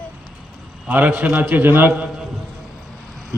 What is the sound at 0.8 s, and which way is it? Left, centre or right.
A man's voice, right.